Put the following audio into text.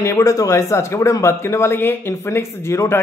Video. तो guys आज के वीडियो में बात करने वाले हैं इन्फिनिक्स 0।